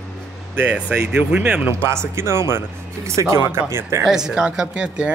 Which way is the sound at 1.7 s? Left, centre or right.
Right.